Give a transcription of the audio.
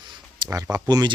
আর Pappu music.